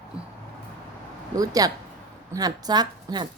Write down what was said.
รู้จักหัดซักหัด